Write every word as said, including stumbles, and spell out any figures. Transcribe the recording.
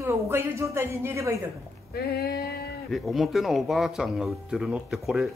おかゆ状態に煮ればいいだから。えー、え、表のおばあちゃんが売ってるのってこれ。